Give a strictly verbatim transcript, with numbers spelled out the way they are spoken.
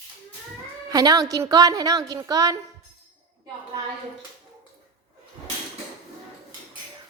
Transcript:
ให้น้องกินก้อนให้น้องกินก้อน จอกลายอยู่